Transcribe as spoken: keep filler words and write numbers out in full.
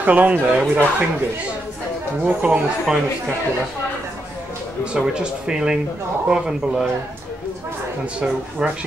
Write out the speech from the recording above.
Along there with our fingers. We walk along the spine of scapula, and so we're just feeling above and below, and so we're actually